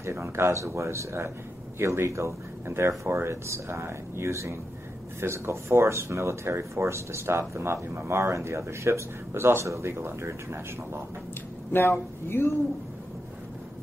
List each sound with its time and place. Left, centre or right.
0.0 s speech: right
11.7 s speech: left